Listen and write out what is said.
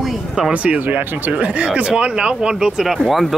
I want to see his reaction to it. Because Juan built it up. Juan